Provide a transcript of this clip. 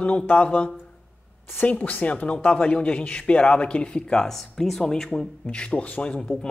Não estava 100%, não estava ali onde a gente esperava que ele ficasse, principalmente com distorções um pouco.